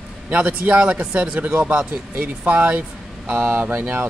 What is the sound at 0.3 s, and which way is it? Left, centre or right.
A man's voice, right.